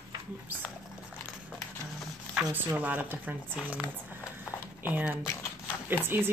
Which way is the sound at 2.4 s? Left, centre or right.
Right.